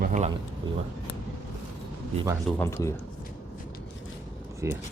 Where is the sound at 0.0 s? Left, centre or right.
Right.